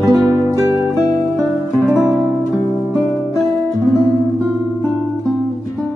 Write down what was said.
(no speech)